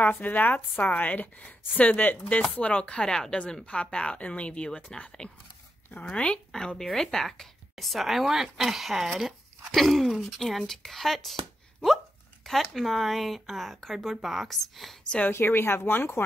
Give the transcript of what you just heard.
Off that side so that this little cutout doesn't pop out and leave you with nothing. All right, I will be right back. So I went ahead and cut my cardboard box. So here we have one corner.